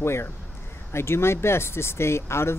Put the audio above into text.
Square. I do my best to stay out of